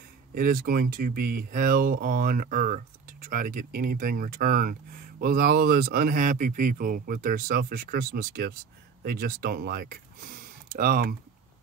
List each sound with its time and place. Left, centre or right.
0.3 s speech: right